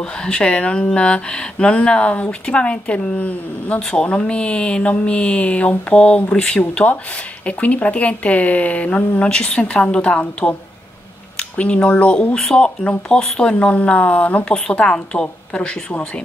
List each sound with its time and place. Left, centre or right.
0.0 s speech: centre
3.8 s speech: left
7.4 s speech: left